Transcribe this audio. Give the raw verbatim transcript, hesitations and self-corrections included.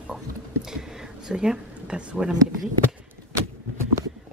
So yeah, that's what I'm gonna make.